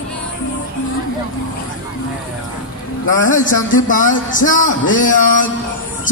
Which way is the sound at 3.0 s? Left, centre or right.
Left.